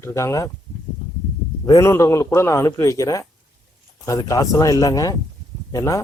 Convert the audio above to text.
இருக்காங்க. வேணுன்றவங்களுக்கு கூட நான் அனுப்பி வைக்கிறேன். அது காசுலாம் இல்லைங்க. ஏன்னா